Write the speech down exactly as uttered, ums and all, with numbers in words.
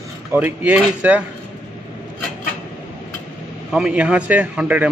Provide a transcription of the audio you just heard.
और ये हिस्सा हम यहाँ से हंड्रेड।